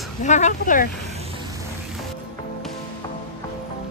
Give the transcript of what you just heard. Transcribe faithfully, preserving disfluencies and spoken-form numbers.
Daarachter.